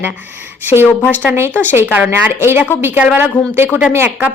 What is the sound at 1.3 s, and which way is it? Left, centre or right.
Speech, right.